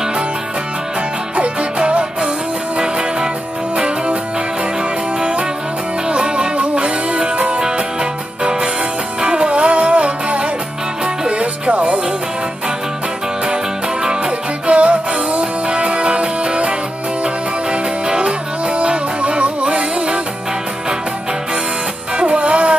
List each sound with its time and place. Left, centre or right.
1.3 s music: right
2.8 s music: right
6.0 s music: right
14.7 s music: right
18.0 s music: right
18.8 s music: right
22.1 s music: right